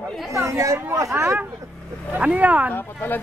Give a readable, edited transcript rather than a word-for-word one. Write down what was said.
Ha? Ano yon?